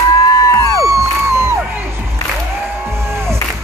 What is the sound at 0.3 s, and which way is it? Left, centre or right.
Music, left.